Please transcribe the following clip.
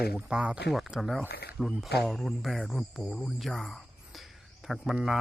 ปู่ตาทวดกันแล้ว รุ่นพ่อรุ่นแม่รุ่นปู่รุ่นย่า ทักมันนา